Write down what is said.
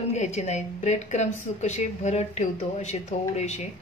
घ्यायचे नाही. Bread crumbs कसे भरत ठेवतो असे थोडेसे.